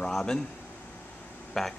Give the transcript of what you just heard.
Robin, back.